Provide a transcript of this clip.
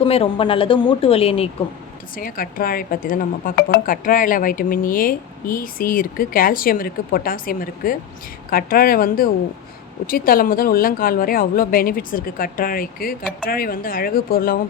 ரொம்ப நல்லது, மூட்டு வலியை நீக்கும். கற்றாழை பற்றி தான் நம்ம பார்க்க போகிறோம். கற்றாழையில் vitamin A, E, C இருக்குது, கால்சியம் இருக்குது, பொட்டாசியம் இருக்குது. கற்றாழை வந்து உச்சித்தலை முதல் உள்ளங்கால் வரை அவ்வளோ பெனிஃபிட்ஸ் இருக்குது கற்றாழைக்கு. கற்றாழை வந்து அழகு பொருளாகவும்.